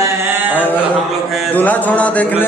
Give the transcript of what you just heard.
और हम लोग दूल्हा छोड़ा देखने।